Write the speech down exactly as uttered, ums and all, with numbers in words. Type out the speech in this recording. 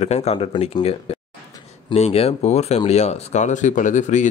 இருக்கேன், கான்டாக்ட் பண்ணிக்கோங்க. நீங்கள் புவர் ஃபேமிலியாக ஸ்காலர்ஷிப் அல்லது ஃப்ரீ.